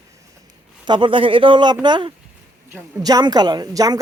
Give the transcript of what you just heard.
তারপর দেখেন, এটা হলো আপনার জাম কালার। জাম।